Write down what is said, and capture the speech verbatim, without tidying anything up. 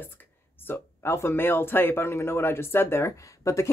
So alpha male type, I don't even know what I just said there, but the